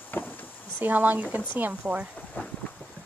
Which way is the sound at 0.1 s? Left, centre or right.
Left.